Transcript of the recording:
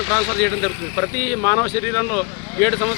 Transfer చేయడం జరుగుతుంది. ప్రతి మానవ శరీరంలో 7 సంవత్సరాలు.